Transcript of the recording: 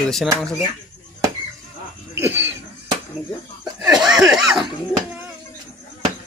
সেনা মাংস।